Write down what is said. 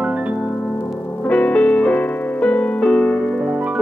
(no speech)